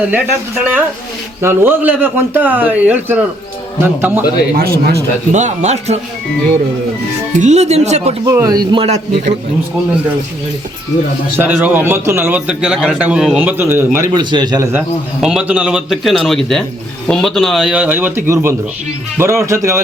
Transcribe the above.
Late ಆಗ್ತದಣ್ಣ, ನಾನು ಹೋಗ್ಲೇಬೇಕು ಅಂತ ಹೇಳ್ತಿರೋರು ನನ್ನ ತಮ್ಮ ಮಾಸ್ಟ್ರು. ಇಲ್ಲದ ಹಿಂಸೆ ಕೊಟ್ಬಿಟ್ಟು ಇದು ಮಾಡಾಕ್ಬಿಟ್ರು. ಸರ್, ಇದು 9:40ಕ್ಕೆಲ್ಲ ಕರೆಕ್ಟಾಗಿ, 9 ಮರಿಬೀಳು ಶಾಲೆ ಸರ್. 9:40ಕ್ಕೆ ನಾನು ಹೋಗಿದ್ದೆ. 9:50ಕ್ಕೆ ಇವ್ರು ಬಂದರು. ಬರೋ ಅಷ್ಟೊತ್ತಿಗೆ.